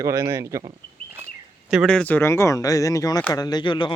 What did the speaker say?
പറയുന്നത് എനിക്ക് തോന്നുന്നു. ഇവിടെ ഒരു തുരങ്കമുണ്ട്. ഇതെനിക്ക് തോന്നുന്നു കടലിലേക്ക് വല്ലതും.